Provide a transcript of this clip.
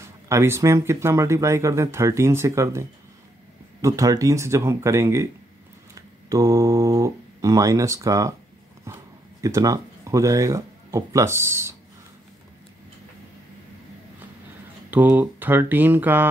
अब इसमें हम कितना मल्टीप्लाई कर दें, 13 से कर दें, तो 13 से जब हम करेंगे तो माइनस का इतना हो जाएगा और प्लस, तो 13 का।